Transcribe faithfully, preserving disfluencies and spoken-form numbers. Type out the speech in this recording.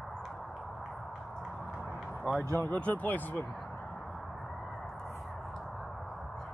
All right, Jonah, go trade places with me.